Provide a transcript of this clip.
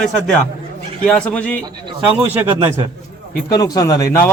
सध्या की असं म्हणजे सांगू शकत नाही सर, इतकं नुकसान झालंय. नावा.